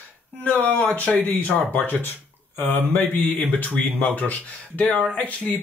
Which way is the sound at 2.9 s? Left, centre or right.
Left.